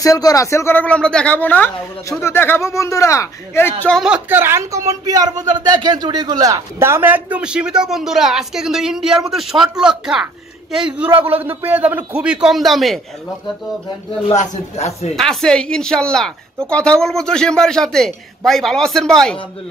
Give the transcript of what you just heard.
Sell করাগুলো আমরা দেখাবো না, শুধু দেখাবো বন্ধুরা এই চমৎকার আনকমন পেয়ার। বন্ধুরা দেখেন জুড়িগুলা, দাম একদম সীমিত বন্ধুরা। আজকে কিন্তু ইন্ডিয়ার মধ্যে শর্ট লক্ষা এই জোড়াগুলো কিন্তু পেয়ে যাবেন খুবই কম দামে। আছে ইনশাল্লাহ। তো কথা বলবো জসিম ভাইয়ের সাথে। ভাই ভালো আছেন ভাই?